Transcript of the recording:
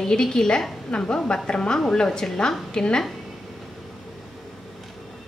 இடுக்கியில் நம்ம பத்திரமா உள்ளே வச்சிடலாம் டின்னை.